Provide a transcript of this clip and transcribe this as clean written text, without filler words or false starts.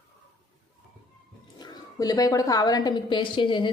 ఉల్లిపాయ కూడా కావాలంటే మీకు పేస్ట్ చేసేసి.